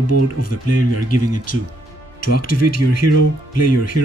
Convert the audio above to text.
Board of the player you are giving it to. To activate your hero, play your hero.